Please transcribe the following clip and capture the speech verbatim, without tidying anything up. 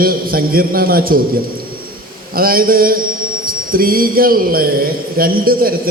സങ്കീർണമാണ് ആ ചോദ്യം. അതായത് സ്ത്രീകളെ രണ്ട് തരത്തിൽ.